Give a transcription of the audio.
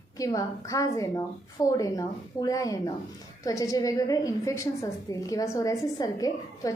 किंवा खाज येणं, फोड येणं, पुळ्या येणं, त्वचेचे वेगवेगळे इन्फेक्शन्स असतील किंवा सोरायसिससारखे.